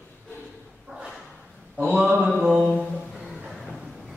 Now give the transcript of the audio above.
الله أكبر.